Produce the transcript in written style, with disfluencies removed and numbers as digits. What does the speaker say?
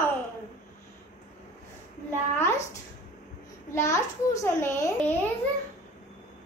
Last question is.